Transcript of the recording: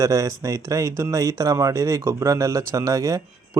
ಸ್ನೇಹಿತರೆ, ಇದನ್ನು ಈ ಥರ ಮಾಡಿದರೆ ಈ ಗೊಬ್ಬರನೆಲ್ಲ ಚೆನ್ನಾಗಿ.